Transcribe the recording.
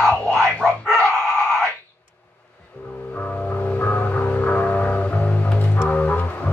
Away from me!